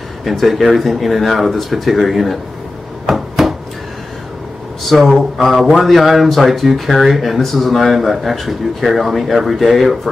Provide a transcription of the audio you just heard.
and take everything in and out of this particular unit. So one of the items I do carry, and this is an item that I actually do carry on me every day for